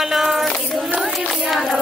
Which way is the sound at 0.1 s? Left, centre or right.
Centre.